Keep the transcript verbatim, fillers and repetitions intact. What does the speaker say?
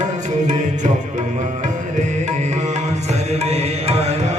સુર ચોક મારે. સર્વે.